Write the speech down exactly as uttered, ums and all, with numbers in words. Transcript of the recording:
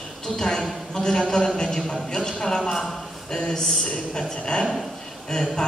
Tutaj moderatorem będzie pan Piotr Halama z P C M, pan